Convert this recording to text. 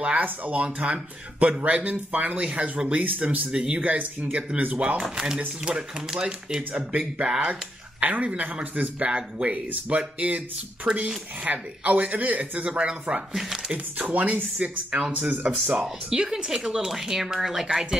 Last a long time, but Redmond finally has released them so that you guys can get them as well. And this is what it comes like. It's a big bag. I don't even know how much this bag weighs, but it's pretty heavy. Oh, it is. It says it right on the front. It's 26 ounces of salt. You can take a little hammer like I did.